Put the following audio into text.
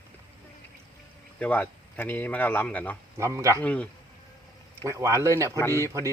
แต่ว่าชะนีมันก็ลำกั๋นเนาะ ลำก่ะ หวานเลยเนี่ย พอดี พอดี